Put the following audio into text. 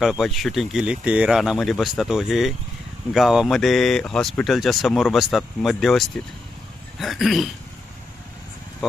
कळपाची shooting केली. ते रानामध्ये बसतात हो, हे गावामध्ये हॉस्पिटलच्या समोर बसतात मध्यवस्तीत.